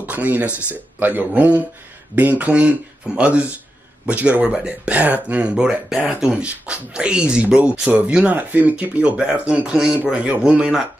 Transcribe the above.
Clean necessary, like your room being clean from others, but you got to worry about that bathroom, bro. That bathroom is crazy, bro. So if you're not, feel me, keeping your bathroom clean, bro, and your room ain't not